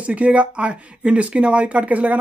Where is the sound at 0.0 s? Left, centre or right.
Right.